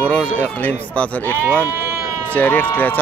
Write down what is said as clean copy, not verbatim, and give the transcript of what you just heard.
بروج إقليم سطات الاخوان بتاريخ 3.